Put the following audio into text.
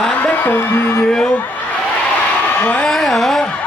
Đất cần gì nhiều? Ngoài ai hả?